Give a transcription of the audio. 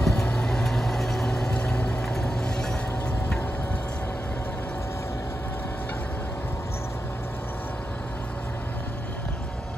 (no speech)